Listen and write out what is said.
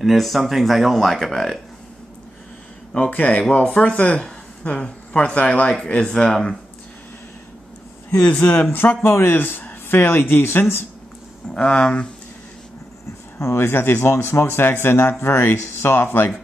And there's some things I don't like about it. Okay, well, first the part that I like is his truck mode is fairly decent. Well, he's got these long smokestacks. They're not very soft like